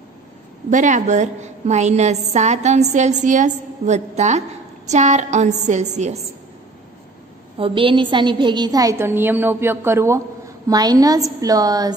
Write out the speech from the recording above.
બરાબર -7 અંશ સેલ્સિયસ વત્તા 4 અંશ સેલ્સિયસ. હવે બે નિશાની ભેગી થાય તો નિયમનો ઉપયોગ કરવો. Minus plus.